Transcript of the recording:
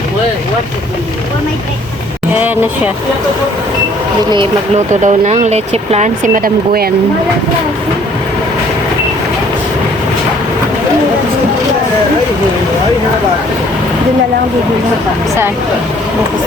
Ayan na siya. Bili, magluto daw ng leche flan si Madam Gwen. Doon na lang bibili. Saan?